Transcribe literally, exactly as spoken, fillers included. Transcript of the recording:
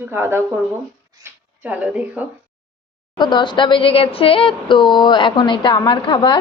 খাওয়া দাওয়া করবো, চলো দেখো। তো দশটা বেজে গেছে, তো এখন এটা আমার খাবার।